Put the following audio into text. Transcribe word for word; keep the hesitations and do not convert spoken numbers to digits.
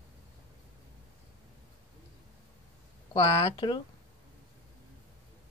quatro.